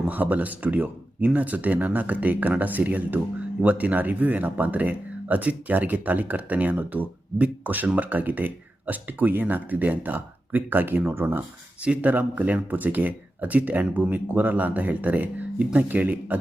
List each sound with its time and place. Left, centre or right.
0.1 s speech: right
11.8 s speech: right